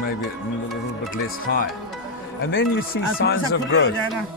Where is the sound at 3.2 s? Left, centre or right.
Left.